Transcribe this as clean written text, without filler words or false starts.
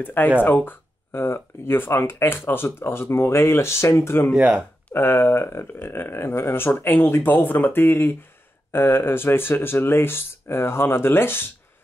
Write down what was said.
Het ijkt ook juf Ank echt als het morele centrum. En een soort engel die boven de materie zweeft. Ze leest Hanna de les.